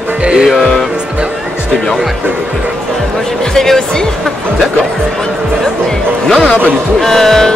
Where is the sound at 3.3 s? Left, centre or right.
Centre.